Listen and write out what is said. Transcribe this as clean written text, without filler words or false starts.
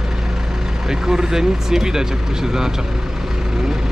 Ej kurde, nic nie widać, jak tu się zahacza.